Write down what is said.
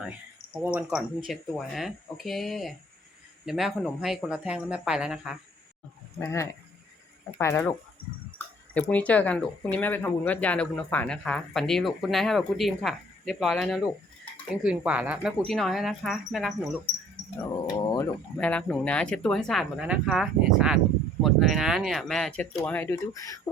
เพราะว่าวันก่อนเพิ่งเช็ดตัวนะ โอเค เดี๋ยวแม่เอาขนมให้คนละแท่งแล้วแม่ไปแล้วนะคะ แม่ให้ แม่ไปแล้วลูก เดี๋ยวพรุ่งนี้เจอกันลูก พรุ่งนี้แม่ไปทำบุญวัดยาณบุญฝานะคะ ฝันดีลูก good night ให้แบบ good dream ค่ะ เรียบร้อยแล้วนะลูกเที่ยงคืนกว่าแล้ว แม่ปูที่นอนให้นะคะ แม่รักหนูลูก โอ้ลูก แม่รักหนูนะ เช็ดตัวให้สะอาดหมดแล้วนะคะ เนี่ยสะอาดหมดเลยนะ เนี่ยแม่เช็ดตัวให้ดูดู